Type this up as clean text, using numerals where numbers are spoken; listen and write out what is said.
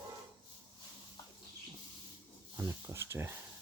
অনেক কষ্টে।